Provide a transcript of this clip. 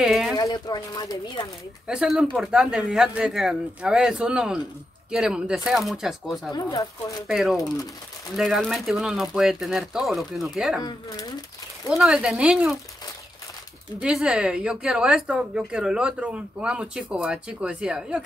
Regale otro año más de vida, me dijo. Eso es lo importante, fíjate que a veces uno quiere, desea muchas cosas, ¿no? Muchas cosas. Pero legalmente uno no puede tener todo lo que uno quiera. Uno desde niño dice, yo quiero esto, yo quiero el otro. Pongamos chico, va, chico decía, yo